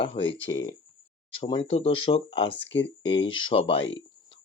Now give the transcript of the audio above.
হয়েছে। সম্মানিত দর্শক, আজকের এই সভায়।